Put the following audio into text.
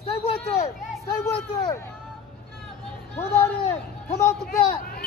Stay with her. Stay with her. Pull that in. Come out the back.